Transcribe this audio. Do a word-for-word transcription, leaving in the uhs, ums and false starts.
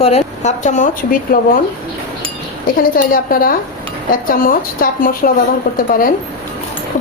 করেন। হাফ চামচ বিট লবণ। এখানে চাইলে আপনারা এক চামচ চাট মশলা ব্যবহার করতে পারেন। খুব।